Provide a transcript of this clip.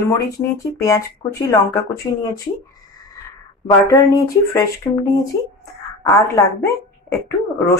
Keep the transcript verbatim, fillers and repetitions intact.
মরিচ নিয়েছি, পেঁয়াজ কুচি, লঙ্কা কুচি নিয়েছি, বাটার নিয়েছি, ফ্রেশ ক্রিম নিয়েছি, আর লাগবে একটু রসুন।